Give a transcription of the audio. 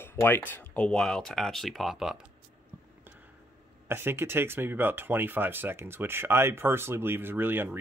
Quite a while to actually pop up. I think it takes maybe about 25 seconds, which I personally believe is really unreasonable.